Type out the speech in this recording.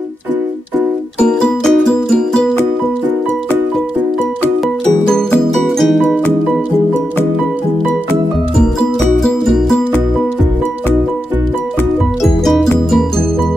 (no speech)